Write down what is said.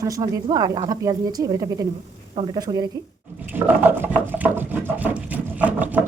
সময় দিয়ে দেবো। আর আধা পেঁয়াজ নিয়েছি, এবার এটা বেটে নেবো। টমেটোটা সরিয়ে রেখি।